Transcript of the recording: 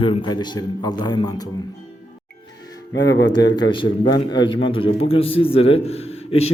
Kardeşlerim. Allah'a emanet olun. Merhaba değerli kardeşlerim. Ben Ercüment Hoca. Bugün sizlere eşin